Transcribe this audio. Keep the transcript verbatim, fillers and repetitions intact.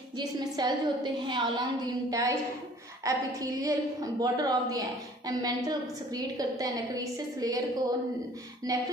जिसमें सेल्स होते हैं along the entire epithelial border of the mantle secrete करता है नेक्रोसिस लेयर को।